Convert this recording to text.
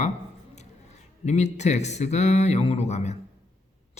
Limit x가 0으로 가면.